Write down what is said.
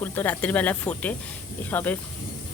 ফুল তো রাতের বেলা ফোটে, সবে।